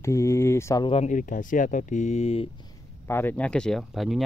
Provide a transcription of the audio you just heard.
Di saluran irigasi atau di paritnya guys ya, banyunya.